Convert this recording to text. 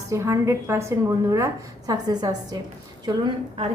100% বন্ধুরা সাকসেস আসছে। চলুন আর।